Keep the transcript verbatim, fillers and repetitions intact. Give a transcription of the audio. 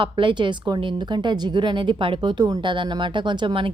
Apply చేసుకోండి, ఎందుకంటే ఆ జిగురు అనేది పడిపోతూ ఉంటుంది అన్నమాట. కొంచెం మనకి.